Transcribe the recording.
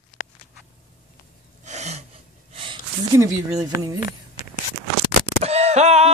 This is gonna be a really funny video.